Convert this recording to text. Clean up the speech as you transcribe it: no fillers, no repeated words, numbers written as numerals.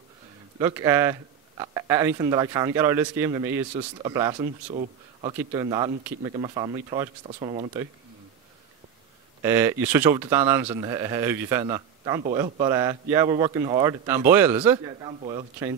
Look, anything that I can get out of this game to me is just a blessing. So I'll keep doing that and keep making my family proud, because that's what I want to do. You switch over to Dan Anderson. How have you found that? Dan Boyle, but yeah, we're working hard. Dan Boyle, is it? Yeah, Dan Boyle. Trained.